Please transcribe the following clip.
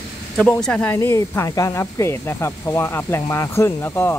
เทอร์โบชาไทยนี่ผ่านการอัปเกรดนะครับ เพราะว่าอัพแรงม้าขึ้นแล้วก็